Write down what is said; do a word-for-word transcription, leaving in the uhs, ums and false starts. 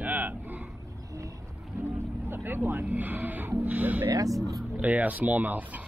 Yeah. That's a big one. Is that bass? Yeah, smallmouth.